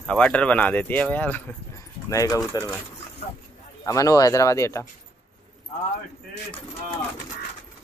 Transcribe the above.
हवा डर बना देती है यार नए कबूतर में। अमन वो हैदराबादी हटा।